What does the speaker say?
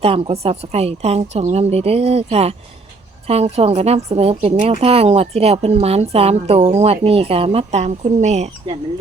ตามกด Subscribe ทางช่องนำเด้อค่ะ ทางช่องก็นำเสนอเป็นแนวทางงวดที่แล้วเพิ่นหมานสามตัวงวดนี้ก็มาตามคุณแม่ อย่ามัน